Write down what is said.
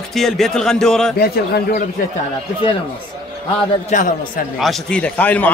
كوكتيل بيت الغندوره. بيت الغندوره ب 3000، ب 2.5، هذا ب 3.5 همين. عاشت إيدك. هاي.